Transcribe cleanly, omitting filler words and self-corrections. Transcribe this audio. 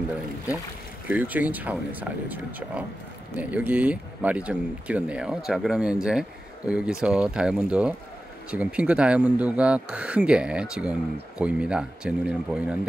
이제 교육적인 차원에서 알려주죠. 네, 여기 말이 좀 길었네요. 자, 그러면 이제 또 여기서 다이아몬드, 지금 핑크 다이아몬드가 큰 게 지금 보입니다. 제 눈에는 보이는데.